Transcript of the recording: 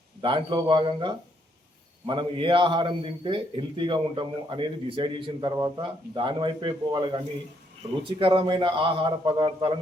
దాంట్లో భాగంగా మనం ఏ ఆహారం తింటే హెల్తీగా ఉంటాము అనేది డిసైడ్ చేసిన తర్వాత దాని వైపే పోవాలి. కానీ రుచికరమైన ఆహార పదార్థాలను.